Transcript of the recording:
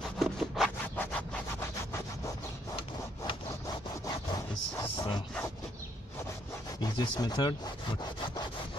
This is the easiest method, but